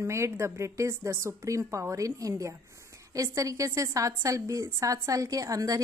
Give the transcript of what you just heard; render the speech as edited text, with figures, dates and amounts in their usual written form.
Made the British the supreme power in India. इस तरीके से 7 साल के अंदर।